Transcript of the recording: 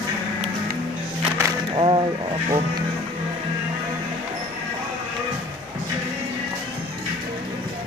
Ay, apo.